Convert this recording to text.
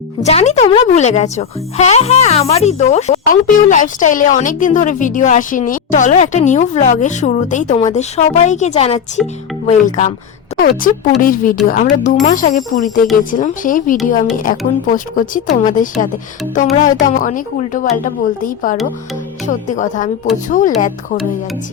জানি তোমরা ভুলে গেছো। হ্যাঁ হ্যাঁ, আমারই দোষ। পিউ লাইফস্টাইলে অনেকদিন ধরে ভিডিও আসেনি। চলো একটা নিউ ভ্লগের শুরুতেই তোমাদের সবাইকে জানাচ্ছি welcome. তো হচ্ছে পুরীর ভিডিও। আমরা 2 মাস আগে পুরীতে গেছিলাম, সেই ভিডিও আমি এখন পোস্ট করছি তোমাদের সাথে। তোমরা হয়তো আমার অনেক উল্টো পাল্টা বলতেই পারো, সত্যি কথা আমি প্রচুর ল্যাদখোর হয়ে যাচ্ছি।